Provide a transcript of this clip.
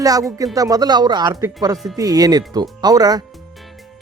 ಆಗೋಕ್ಕಿಂತ ಮೊದಲು ಅವರ ಆರ್ಥಿಕ ಪರಿಸ್ಥಿತಿ ಏನಿತ್ತು, ಅವರ